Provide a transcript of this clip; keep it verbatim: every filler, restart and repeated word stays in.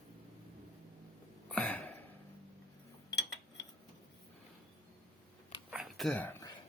Так.